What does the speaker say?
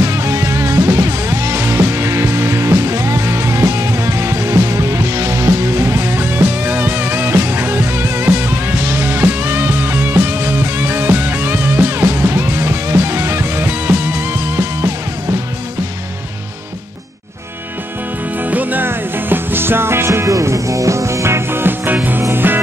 Good night, it's time to go home.